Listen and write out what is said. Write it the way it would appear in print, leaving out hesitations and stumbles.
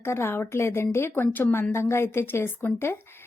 రావట్లేదండి. కొంచెం మందంగా అయితే చేసుకుంటే.